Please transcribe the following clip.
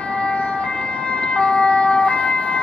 (no speech)